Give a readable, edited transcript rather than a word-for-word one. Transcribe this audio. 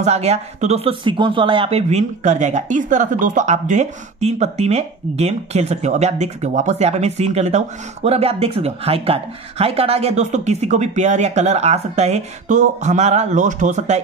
आ गया तो दोस्तों सीक्वेंस वाला यहाँ पे विन कर जाएगा। इस तरह से दोस्तों आप जो है तीन पत्ती में गेम खेल सकते हो। अभी आप देख सकते हो वापस से यहाँ पे मैं सीन कर लेता हूँ और अभी आप देख सकते हो हाई कार्ड आ गया दोस्तों, किसी को भी पेयर या कलर आ सकता है तो हमारा लॉस्ट हो सकता है।